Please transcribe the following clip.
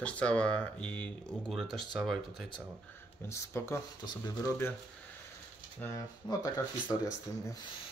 Też cała i u góry też cała i tutaj cała. Więc spoko, to sobie wyrobię. No taka historia z tym, nie?